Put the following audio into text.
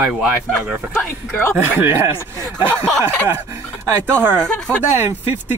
My wife, not girlfriend. My girlfriend. Yes. I told her, for them, 50